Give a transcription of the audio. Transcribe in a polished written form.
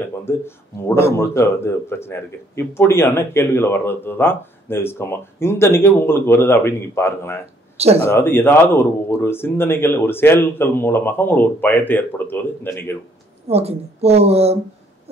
எனக்கு வந்து உடல் முழுக்க வந்து பிரச்சனையா இருக்கு. இப்படியான கேள்விகளை வர்றது தான் இந்த விஸ்கமா. இந்த நிகழ்வு உங்களுக்கு வருதா அப்படின்னு நீங்க பாருங்களேன். அதாவது ஏதாவது ஒரு ஒரு சிந்தனைகள், ஒரு செயல்கள் மூலமாக உங்களுக்கு ஒரு பயத்தை ஏற்படுத்துவது இந்த நிகழ்வு. ஓகேங்க. இப்போ.